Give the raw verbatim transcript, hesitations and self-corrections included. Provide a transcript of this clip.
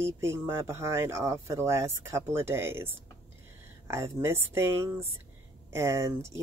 Sleeping my behind off for the last couple of days. I've missed things, and you